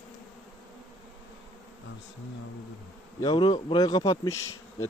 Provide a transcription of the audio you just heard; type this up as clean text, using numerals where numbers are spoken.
Arısının yavrudur. Yavru burayı kapatmış.